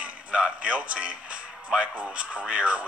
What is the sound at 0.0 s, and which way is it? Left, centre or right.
Speech, right.